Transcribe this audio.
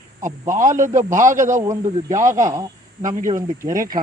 ಆ ಬಾಲದ ಭಾಗದ ಒಂದು ಜಾಗ ನಮಗೆ ಒಂದು ಗೆರೆ.